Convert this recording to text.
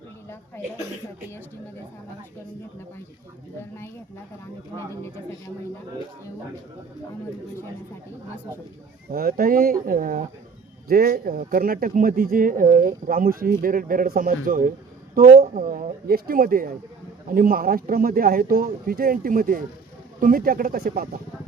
पिढीला फायदा होण्यासाठी STमध्ये समावेश करून घेतला पाहिजे. जर नाही घेतला तर आम्ही पुणे जिल्ह्याच्या सगळ्या महिला येऊन अमर उपोषणासाठी बसू शकतो. ताई, जे कर्नाटकमध्ये जे रामोशी बेरड बेरड समाज जो आहे तो STमध्ये आहे आणि महाराष्ट्रामध्ये आहे तो VJNTमध्ये आहे. तुम्ही त्याकडे कसे पाहता?